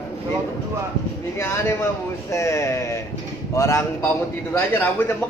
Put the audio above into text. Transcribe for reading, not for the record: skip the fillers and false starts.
Ini aneh mah buset. Orang bangun tidur aja rambutnya.